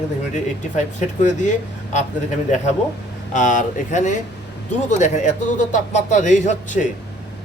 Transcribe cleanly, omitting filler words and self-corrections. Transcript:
কিন্তু humidity 85 set করে দিয়ে আপনাদেরকে আমি দেখাবো। আর এখানে দ্রুত দেখেন, এত দ্রুত তাপমাত্রা রেজ হচ্ছে।